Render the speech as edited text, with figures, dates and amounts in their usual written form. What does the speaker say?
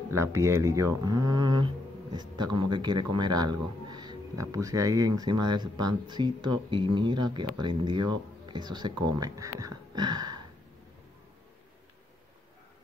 La piel y yo, está como que quiere comer algo. La puse ahí encima de ese pancito y mira que aprendió que eso se come.